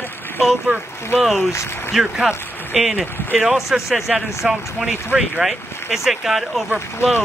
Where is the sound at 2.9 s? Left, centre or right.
Right.